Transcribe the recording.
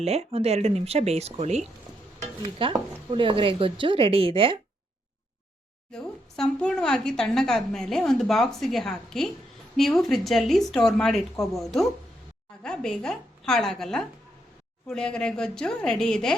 ಒಂದು 2 ನಿಮಿಷ ಬೇಯಿಸ್ಕೊಳ್ಳಿ. ಈಗ ಪುಳಿಯೋಗರೆ ಗೊಜ್ಜು ರೆಡಿ ಇದೆ. ಇದು ಸಂಪೂರ್ಣವಾಗಿ ತಣ್ಣಗಾದ ಮೇಲೆ ಒಂದು ಬಾಕ್ಸಿಗೆ ಹಾಕಿ ನೀವು ಫ್ರಿಜ್ಜಲ್ಲಿ ಸ್ಟೋರ್ ಮಾಡಿ ಇಟ್ಕೋಬೋದು. ಆಗ ಬೇಗ ಹಾಳಾಗಲ್ಲ. ಪುಳಿಯೋಗರೆ ಗೊಜ್ಜು ರೆಡಿ ಇದೆ.